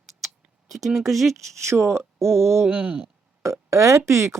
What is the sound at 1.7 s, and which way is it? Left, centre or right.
Speech, right.